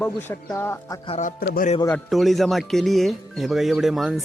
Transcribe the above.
बघू शकता, अख्खा रात्रभर हे बघा टोळी जमा केली आहे. हे बघा एवढे माणसं.